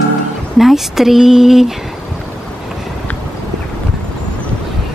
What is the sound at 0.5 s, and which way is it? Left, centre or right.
Speech, centre.